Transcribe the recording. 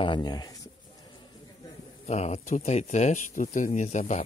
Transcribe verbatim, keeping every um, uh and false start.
O, tutaj też, tutaj nie za bardzo.